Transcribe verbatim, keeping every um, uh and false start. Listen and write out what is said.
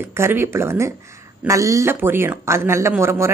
கருவேப்பிலை வந்து நல்லா பொரியணும். அது நல்லா முறை முறை.